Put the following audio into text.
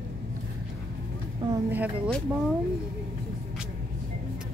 They have a lip balm.